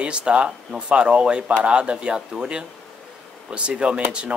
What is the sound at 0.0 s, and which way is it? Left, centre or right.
Speech, right.